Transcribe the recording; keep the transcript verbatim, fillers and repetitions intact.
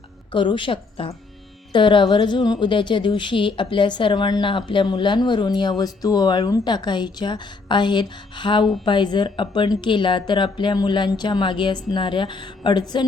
करू शकता. तर आवर्जून उद्याच्या दिवशी आपल्या सर्वांना आपल्या मुलांवरून या वस्तू ओवाळून टाकायच्या आहेत. हा उपाय जर आपण केला तर आपल्या मुलांच्या मागे असणाऱ्या अडचणी.